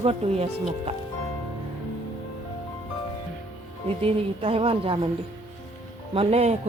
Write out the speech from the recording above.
2 years మొక్క. ఇది Taiwan జామండి. మొన్నే.